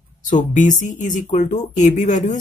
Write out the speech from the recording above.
So BC is equal to AB value is